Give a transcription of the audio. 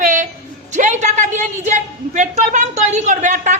সেই টাকা দিয়ে নিজের পেট্রোল পাম্প তৈরি করবে আর টাকা।